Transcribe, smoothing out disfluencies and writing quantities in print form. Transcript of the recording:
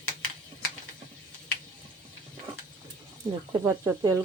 দেখতে পাচ্ছ তেল।